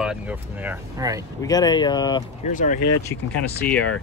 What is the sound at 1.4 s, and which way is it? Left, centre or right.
Speech, centre.